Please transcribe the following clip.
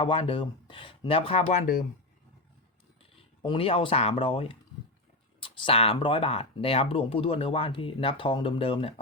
ว่านเดิม นะครับคาบว่านเดิม องค์นี้เอา300บาทนะครับหลวงปู่ทวดเนื้อว่านพี่นับทองเดิมๆเนี่ย